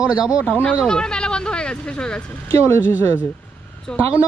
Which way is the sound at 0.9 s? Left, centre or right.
Centre.